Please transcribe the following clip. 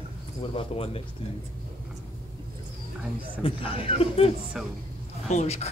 What about the one next to you? I'm so tired. It's so Fuller's.